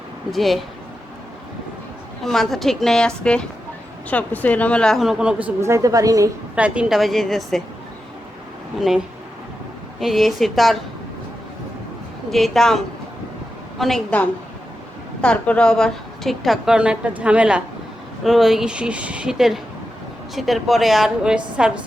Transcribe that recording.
যে মাথা ঠিক নেই আজকে, সব কিছু এলোমেলো, এখনও কোনো কিছু বুঝাইতে পারিনি। প্রায় 3টা বেজে যেতেছে। মানে এই যে এসির তার যেই দাম, অনেক দাম, তারপরে আবার ঠিকঠাক করানো একটা ঝামেলা। ওই শীতের পরে আর ওই সার্ভিস।